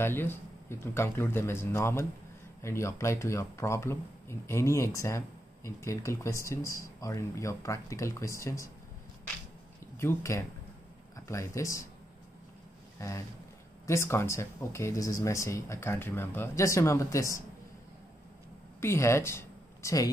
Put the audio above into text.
Values, you can conclude them as normal, and you apply to your problem in any exam, in clinical questions or in your practical questions. You can apply this. And this concept, okay, this is messy, I can't remember. Just remember this: pH change.